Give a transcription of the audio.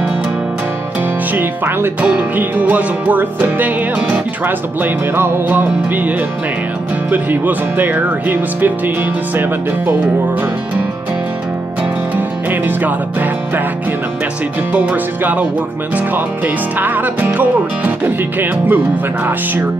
She finally told him he wasn't worth a damn. He tries to blame it all on Vietnam, but he wasn't there, he was 15 in 74. And he's got a bad back in a messy divorce. He's got a workman's comp case tied up in court, and he can't move, and I sure